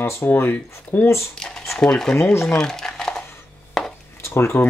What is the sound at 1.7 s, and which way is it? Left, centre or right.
Speech, centre.